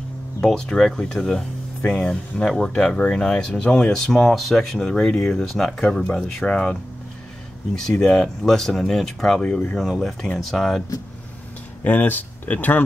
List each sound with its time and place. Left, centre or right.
0.4 s speech: centre
9.4 s speech: left
9.8 s speech: centre
11.8 s speech: left